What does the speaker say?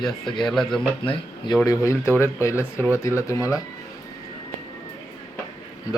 जास्त घ्यायला जमत नाही, जेवढी होईल तेवढेच पहिल्या सुरुवातीला तुम्हाला.